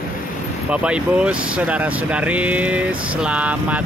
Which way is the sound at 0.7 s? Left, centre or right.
Centre.